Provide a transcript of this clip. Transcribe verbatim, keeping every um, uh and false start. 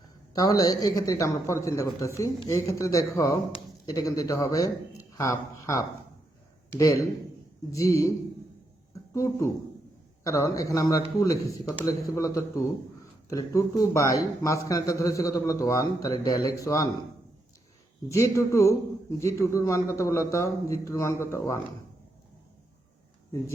তাহলে এই ক্ষেত্রে এটা আমরা পরে চিন্তা করতেছি। এই ক্ষেত্রে দেখো, এটা কিন্তু এটা হবে half half del G two two, কারণ এখানে আমরা টু লিখেছি। কত লিখেছি বলতো? টু। তাহলে two two by মাঝখানেটা ধরেছি কত বলতো? ওয়ান। তাহলে del X one. G two two, G two টুর মান কত বলতো? জি টুর মান কত? ওয়ান।